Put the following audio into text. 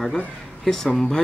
हे Sambhaji.